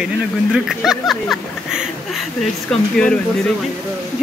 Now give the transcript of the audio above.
हेर्नु न गुन्द्रुक। Let's compare भनेर कि।